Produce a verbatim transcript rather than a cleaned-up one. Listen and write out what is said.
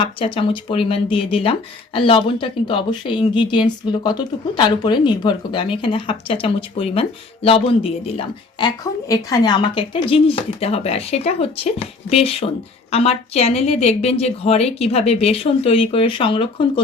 Half চা চামচ পরিমাণ দিয়ে দিলাম। আর লবণটা কিন্তু অবশ্যই ইনগ্রিডিয়েন্টসগুলো কতটুকু তার উপরে নির্ভর করবে। আমি এখানে হাফ চা চামচ পরিমাণ লবণ দিয়ে দিলাম। এখন এখানে আমাকে একটা জিনিস দিতে হবে, আর সেটা হচ্ছে বেসন। আমার চ্যানেলে দেখবেন যে ঘরে কিভাবে বেসন তৈরি করে সংরক্ষণ।